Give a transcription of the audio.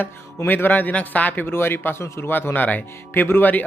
उमेदवारांना दिनांक 6 फेब्रुवारीपासून सुरुवात होणार आहे. फेब्रुवारी.